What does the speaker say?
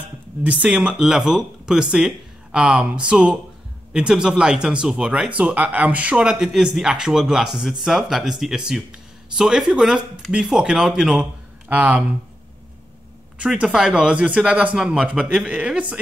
The same level per se. So in terms of light and so forth, right? So I'm sure that it is the actual glasses itself that is the issue. So if you're going to be forking out, you know, $3 to $5, you'll say that that's not much. But if it's